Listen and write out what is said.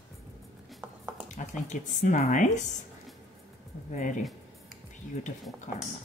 I think it's nice. Very beautiful caramel.